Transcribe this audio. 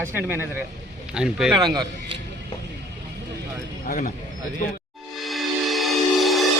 Assistant manager ఆయన పేరు? Madam గారు. ఆగనా.